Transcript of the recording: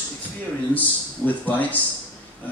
Experience with bikes.